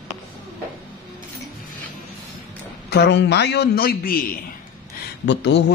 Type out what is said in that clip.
Karong Mayo 9, botohon.